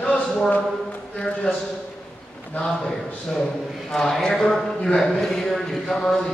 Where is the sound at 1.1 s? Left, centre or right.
Centre.